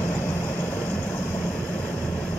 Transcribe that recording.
(no speech)